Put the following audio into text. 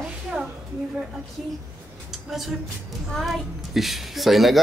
Aqui, ó. Aqui. Mas foi... Ai. Ixi, isso aí não é